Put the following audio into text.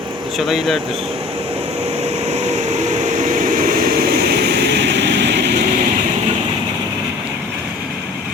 İnşallah iyilerdir.